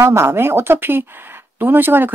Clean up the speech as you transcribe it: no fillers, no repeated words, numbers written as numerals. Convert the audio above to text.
마음에 어차피 노는 시간이.